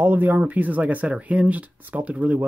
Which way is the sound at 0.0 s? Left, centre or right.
Right.